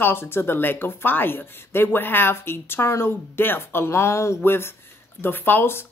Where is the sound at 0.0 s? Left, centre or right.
Left.